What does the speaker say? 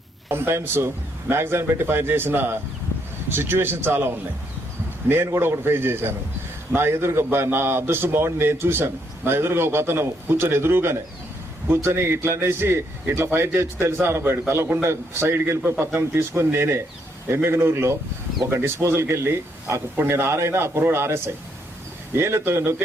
Some times magazine పెట్టి fire చేసిన situation చాలా ఉన్నాయి. నేను కూడా ఒకటి ఫేస్ చేశాను. నా ఎదురుగా నా అదృష్టం బాగుండి నేను చూశాను. నా ఎదురుగా ఒక అతను కూర్చొని ఎదురుగానే కూర్చొని ఇట్లా అనేసి ఇట్లా ఫైర్ చేయొచ్చు తెలుసా అనబోయాడు. తెల్లకుండా సైడ్కి వెళ్ళిపోయి పక్కన తీసుకుని నేనే ఎమ్మిగనూరులో ఒక డిస్పోజల్కి వెళ్ళి, అప్పుడు నేను ఆరైనా ఆ కుర్రోడు ఆర్ఎస్ఐ ఏం లేదు నొక్కి.